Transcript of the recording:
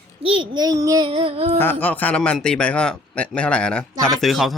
นี่เงี้ย ถ้าก็ค่าน้ำมันตีไปก็ไม่เท่าไหร่อะนะ ถ้าไปซื้อเขา